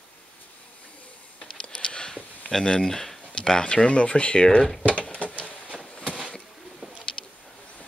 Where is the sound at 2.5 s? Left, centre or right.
Left.